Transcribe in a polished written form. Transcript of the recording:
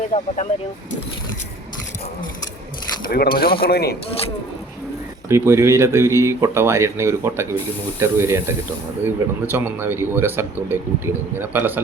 പൊട്ടാൻ വരും. ഇവിടെ നിന്ന് ചുമക്കണോ ഇനി? അപ്പോൾ ഇപ്പോൾ ഒരു വെയിലത്ത് ഇവർ ഈ കൊട്ട വാരിയിട്ടുണ്ടെങ്കിൽ ഒരു കൊട്ടയ്ക്ക് ഇവർക്ക് 160 രൂപയായിട്ട് കിട്ടും. അത് ഇവിടെ നിന്ന് ചുമന്നവർ ഓരോ സ്ഥലത്ത് കൊണ്ടുപോയി കൂട്ടിയിടും. ഇങ്ങനെ പല സ്ഥലത്ത്.